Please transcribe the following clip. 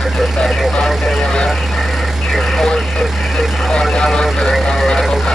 Dispatching Burlington EMS to 466 Horntown Road for incoming medical.